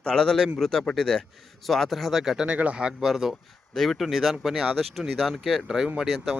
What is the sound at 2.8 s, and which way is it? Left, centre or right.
Speech, centre.